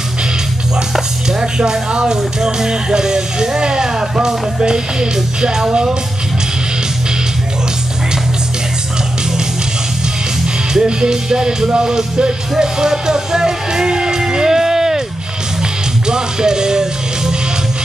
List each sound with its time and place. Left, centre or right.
1.4 s speech: centre
10.7 s speech: centre
16.1 s music: centre